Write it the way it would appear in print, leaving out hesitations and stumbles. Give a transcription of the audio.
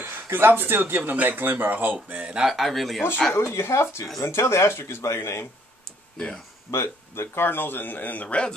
Because I'm still giving them that glimmer of hope, man. I really am. Well, sure, you have to. Until the asterisk is by your name. Yeah. But the Cardinals and the Reds.